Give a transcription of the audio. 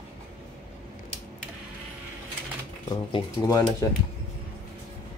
Okay, gumana siya.